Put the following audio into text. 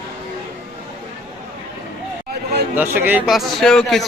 দর্শক, এই পাশেও কিছু।